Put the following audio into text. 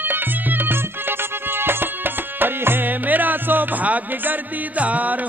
अरे है मेरा सौभाग्य कर दीदार।